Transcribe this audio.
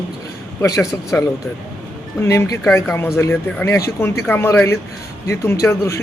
प्रशासक चालवत आहेत. पण नेमकी काय कामं झाली आहेत आणि अशी कोणती कामं राहिलीत जी तुमच्या दृष्टी?